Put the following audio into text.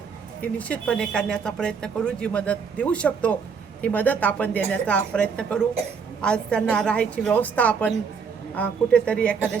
ती निश्चितपणे करण्याचा प्रयत्न करू. जी मदत देऊ शकतो ती मदत आपण देण्याचा प्रयत्न करू. आज त्यांना राहायची व्यवस्था आपण कुठेतरी एखाद्या.